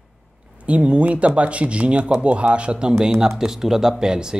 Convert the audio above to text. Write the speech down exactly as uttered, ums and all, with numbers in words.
E muita batidinha com a borracha também na textura da pele. Vocês